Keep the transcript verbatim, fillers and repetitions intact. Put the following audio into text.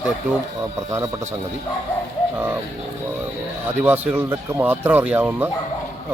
ഏറ്റവും ആ, പ്രധാനപ്പെട്ട സംഗതി ആ, ആദിവാസികളുടെ മാത്രം അറിയാവുന്ന.